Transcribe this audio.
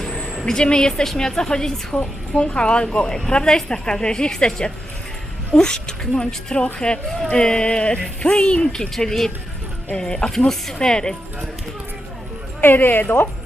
Gdzie my jesteśmy, o co chodzi z Hunhau Gołek? Prawda jest taka, że jeśli chcecie uszczknąć trochę choinki, czyli atmosfery Eredo.